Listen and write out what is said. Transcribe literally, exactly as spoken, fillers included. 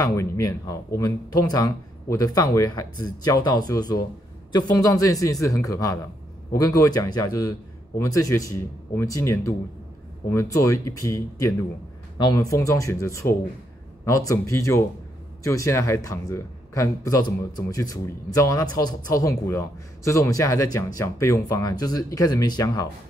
范围里面，哈，我们通常我的范围还只教到就是说，就封装这件事情是很可怕的。我跟各位讲一下，就是我们这学期，我们今年度我们做一批电路，然后我们封装选择错误，然后整批就就现在还躺着，看不知道怎么怎么去处理，你知道吗？那超超超痛苦的哦。所以说我们现在还在讲想备用方案，就是一开始没想好。